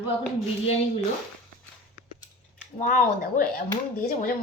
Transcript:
এখন বিরিয়ানিগুলো, ওয়াও, দেখো এমন দিয়েছে মজা।